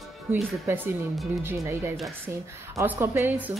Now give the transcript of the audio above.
Who is the person in blue jean that you guys are seeing? I was complaining to